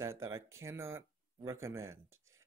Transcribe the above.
That I cannot recommend.